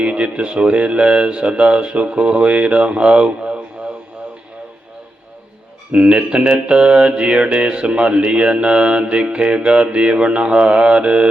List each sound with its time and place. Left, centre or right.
0.0 s mantra: right
5.9 s mantra: right